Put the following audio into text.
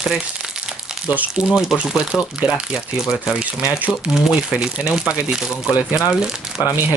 3, 2, 1 y por supuesto, gracias, tío, por este aviso. Me ha hecho muy feliz. Tener un paquetito con coleccionables para mí es el